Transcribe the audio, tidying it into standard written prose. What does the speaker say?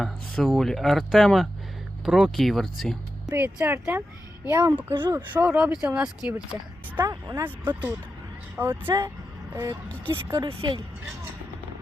Сивулі Артема про Ківерці. Привіт, це Артем. Я вам покажу, що робиться у нас в Ківерцях. Там у нас батут, а оце якийсь карусель.